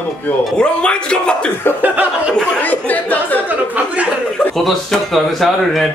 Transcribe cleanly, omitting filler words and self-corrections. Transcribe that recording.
目標。俺は毎日頑張ってる。今年ちょっと私あるね。